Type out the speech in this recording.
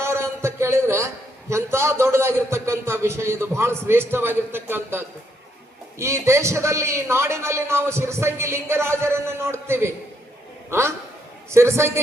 ಅಂತ ಕೇಳಿದ್ರೆ ಎಂತ ದೊಡ್ಡದಾಗಿರ್ತಕ್ಕಂಥ ವಿಷಯ ಇದು, ಬಹಳ ಶ್ರೇಷ್ಠವಾಗಿರ್ತಕ್ಕಂಥದ್ದು. ಈ ದೇಶದಲ್ಲಿ, ಈ ನಾಡಿನಲ್ಲಿ ನಾವು ಶಿರಸಂಗಿ ಲಿಂಗರಾಜರನ್ನ ನೋಡ್ತೀವಿ. ಸಿರಸಂಗಿ.